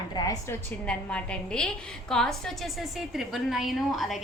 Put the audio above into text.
Contrast వచ్చిందనమాట అండి. Cost వచ్చేసేసి 999. అలాగే.